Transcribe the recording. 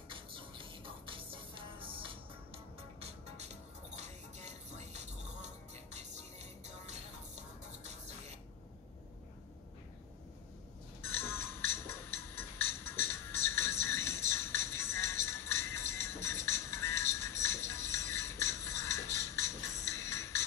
Comme son lit qui s'efface. On croyait qu'elle voyait trop grand, qu'elle dessinait comme un enfant, pourtant c'est.